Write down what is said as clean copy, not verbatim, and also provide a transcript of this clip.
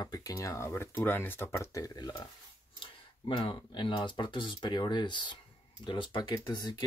Pequeña abertura en esta parte de la, bueno, en las partes superiores de los paquetes, así que.